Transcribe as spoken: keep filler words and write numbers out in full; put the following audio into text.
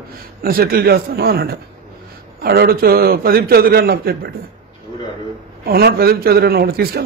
నేను సెటిల్ చేస్తాను అన్నాడు. ఆడాడు ప్రదీప్ చౌదరి గారు నాకు చెప్పాడు. అవునాడు ప్రదీప్ చౌదరి అని ఒకటి తీసుకెళ్ళి.